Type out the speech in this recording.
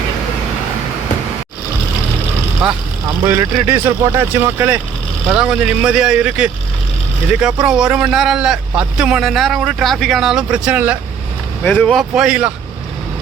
50 litre diesel போட்டாச்சு மக்களே. இப்போ தான் கொஞ்சம் நிம்மதியாக இருக்குது. இதுக்கப்புறம் 1 மணி நேரம் இல்லை, 10 மணி நேரம் கூட டிராஃபிக் ஆனாலும் பிரச்சனை இல்லை, மெதுவாக போய்க்கலாம்.